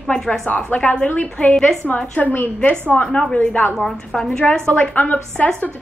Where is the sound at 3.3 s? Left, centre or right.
Left.